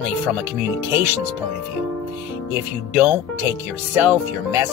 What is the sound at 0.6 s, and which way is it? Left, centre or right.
Speech, centre.